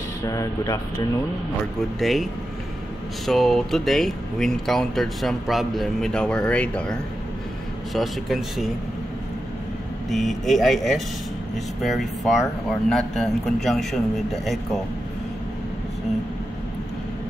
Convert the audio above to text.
Good afternoon or good day. So today we encountered some problem with our radar. So as you can see, the AIS is very far or not in conjunction with the echo. See?